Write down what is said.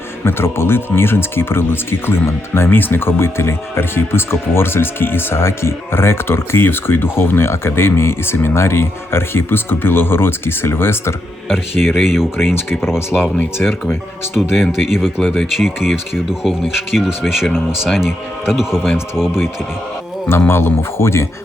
Митрополит Ніжинський Прилуцький Климент, намісник обителі архієпископ Ворзельський Ісаакій, ректор Київської духовної академії і семінарії архієпископ Білогородський Сильвестр, архієреї Української православної церкви, студенти і викладачі київських духовних шкіл у священному сані та духовенство обителі. На малому вході.